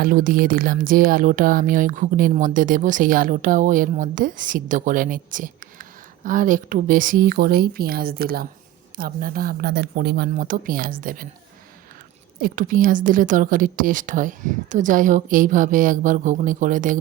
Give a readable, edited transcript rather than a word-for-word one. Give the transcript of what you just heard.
আলু দিয়ে দিলাম। যে আলুটা আমি ওই ঘুগনির মধ্যে দেবো সেই আলুটাও এর মধ্যে সিদ্ধ করে নিচ্ছি। আর একটু বেশি করেই পেঁয়াজ দিলাম, আপনারা আপনাদের পরিমাণ মতো পেঁয়াজ দেবেন। একটু পেঁয়াজ দিলে তরকারির টেস্ট হয়। তো যাই হোক, এইভাবে একবার ঘুগনি করে দেখবেন।